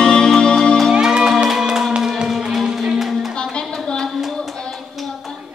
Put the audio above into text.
Pak Ben berdoa dulu, itu apa?